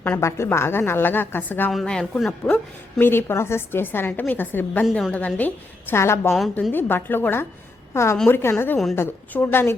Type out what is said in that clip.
మన బట్టలు బాగా నల్లగా కసగా ఉన్నాయి అనుకున్నప్పుడు మీరు ఈ ప్రాసెస్ చేశారంటే మీకు అసలు ఇబ్బంది ఉండదండి, చాలా బాగుంటుంది. బట్టలు కూడా మురికి అనేది ఉండదు చూడడానికి.